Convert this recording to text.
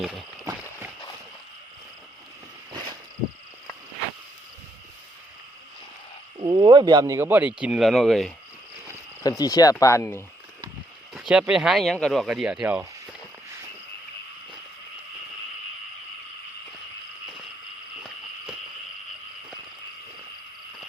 โอ้ย แบบนี้ก็บ่ได้กินแล้วเนาะเอ้ย คันสิแช่ปานนี่ แช่ไปหาอิหยังกะดอกกะเดี้ยแถว